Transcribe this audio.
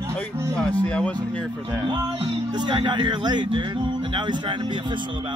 Oh, see, I wasn't here for that. This guy got here late, dude, and now he's trying to be official about